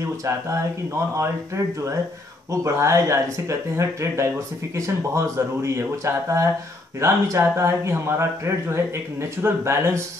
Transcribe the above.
वो चाहता है कि non oil trade जो है वो बढ़ाया जाए, जिसे कहते हैं ट्रेड डाइवर्सिफिकेशन बहुत ज़रूरी है। वो चाहता है, ईरान भी चाहता है कि हमारा ट्रेड जो है एक नेचुरल बैलेंस।